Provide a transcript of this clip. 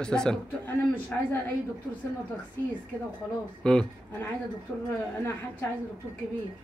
أساسا؟ لا دكتور، أنا مش عايزه اي دكتور سنة تخسيس كده وخلاص. أنا عايزه دكتور، أنا حتى عايزه دكتور كبير.